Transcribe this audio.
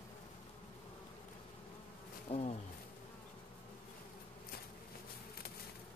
Oh.